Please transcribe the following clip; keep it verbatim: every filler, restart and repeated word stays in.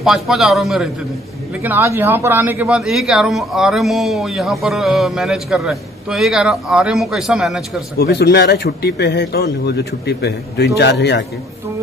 पांच पांच आर में रहते थे, लेकिन आज यहाँ पर आने के बाद एक R M O यहाँ पर मैनेज कर रहा है, तो एक R M O कैसा मैनेज कर सकता वो भी सुनने आ रहा है छुट्टी पे है। कौन वो जो छुट्टी पे है, जो इंचार्ज है यहाँ के? तो।